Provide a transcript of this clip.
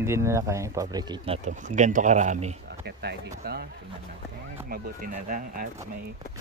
Hindi nila kaya i-fabricate na to. Ganito karami. So, akyat tayo dito. Tingnan natin. Mabuti na lang at may